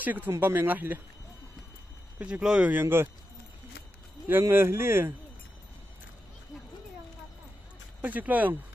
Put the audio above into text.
Shi kathum pam yangla hili. Kachi klo yangka. Yangla hili. Kachi klo yang.